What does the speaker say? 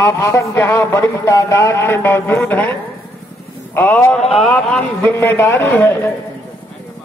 आप सब यहाँ बड़ी तादाद में मौजूद हैं और आपकी जिम्मेदारी है।